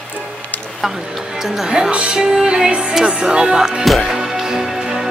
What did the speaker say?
很浓，真的很好吃，对不对，欧巴？对。